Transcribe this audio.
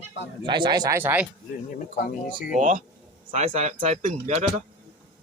สาย สาย สาย สาย นี่มันของนี่ซื้อ โอ้ สายตึง เดี๋ยว เดี๋ยว เดี๋ยว